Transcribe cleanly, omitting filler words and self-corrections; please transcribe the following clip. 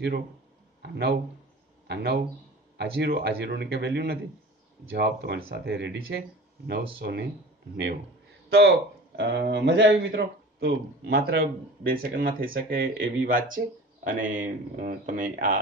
0, આ 9, આ 9, આ 0, આ 0ની કંઈ વેલ્યુ નથી. જવાબ તમારી સાથે રેડી છે, 990. તો મજા આવી મિત્રો. તો માત્ર 2 સેકન્ડમાં થઈ શકે એવી વાત છે અને તમે આ.